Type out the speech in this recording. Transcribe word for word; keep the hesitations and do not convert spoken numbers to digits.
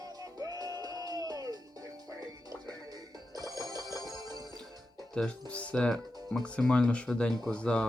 Теж тут все максимально швиденько за.